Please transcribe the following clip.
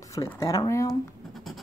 Flip that around.